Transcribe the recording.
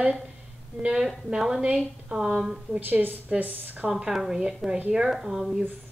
Melinate, which is this compound right here. You've